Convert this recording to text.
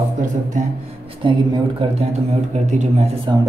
Of कर सकते हैं। इस तरह की म्यूट करते हैं तो म्यूट करते ही जो मैसेज साउंड।